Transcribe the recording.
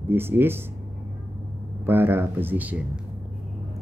This is para position.